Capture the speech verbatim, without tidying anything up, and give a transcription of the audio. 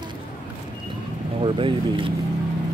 Our baby.